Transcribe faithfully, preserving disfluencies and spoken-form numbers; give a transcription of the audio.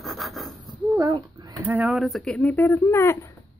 Well, how does it get any better than that?